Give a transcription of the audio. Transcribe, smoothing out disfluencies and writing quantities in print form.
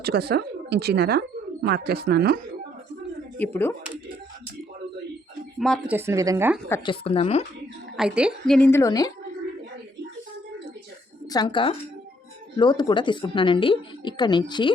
ఖర్చు కోసం ఇంచున్నర మార్క్ చేస్తున్నాను. ఇప్పుడు మార్క్ చేసిన విధంగా కట్ చేసుకుందాము. అయితే నేను ఇందులోనే చంక లోతు కూడా తీసుకుంటున్నానండి. ఇక్కడ నుంచి.